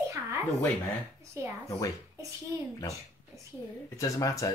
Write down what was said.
He has. No way, man. Yes, he has. No way. It's huge. No. It's huge. It doesn't matter.